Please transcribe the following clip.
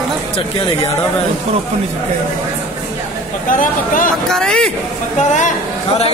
चक्किया नहीं गया ना मैं। ऊपर ऊपर नहीं चक्किया। पक्का रहा, पक्का पक्का रही, पक्का रहा।